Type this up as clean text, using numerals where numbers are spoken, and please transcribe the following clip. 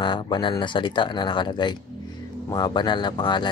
Banal na salita na nakalagay, mga banal na pangalan.